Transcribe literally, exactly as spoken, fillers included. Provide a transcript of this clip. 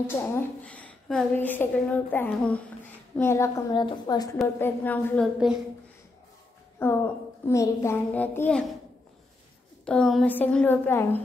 क्या है, मैं अभी सेकंड फ्लोर पे आया हूँ। मेरा कमरा तो फर्स्ट फ्लोर पे, ग्राउंड फ्लोर पे और मेरी बहन रहती है, तो मैं सेकंड फ्लोर पे आया हूँ।